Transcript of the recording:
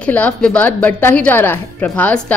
खिलाफ विवाद बढ़ता ही जा रहा है। प्रभास।